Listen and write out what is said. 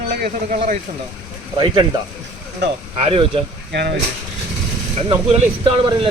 Case കൊടുക്കാനുള്ള rights ഉണ്ടോ? Right ഉണ്ടോ? ഉണ്ടോ? ആര് ചോദിച്ചാ? ഞാൻ ചോദിച്ചത്. അത് നമുക്ക് ഒരാളെ ഇഷ്ടമാണ് പറയുന്നില്ല.